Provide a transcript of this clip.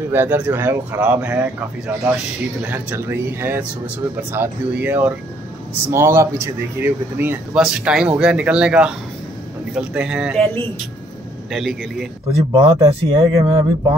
Weather जो है वो ख़राब है, काफ़ी ज़्यादा शीतलहर चल रही है, सुबह सुबह बरसात भी हुई है और स्मॉग आप पीछे देख ही रहे हो कितनी है। तो बस टाइम हो गया निकलने का, तो निकलते हैं दिल्ली के लिए। तो जी बात ऐसी है कि मैं अभी 5